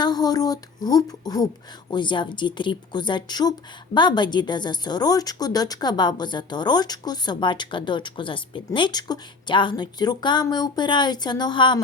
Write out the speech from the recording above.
Город, гуп-гуп. Узяв дід ріпку за чуб, баба діда за сорочку, дочка бабу за торочку, собачка дочку за спідничку, тягнуть руками, упираються ногами.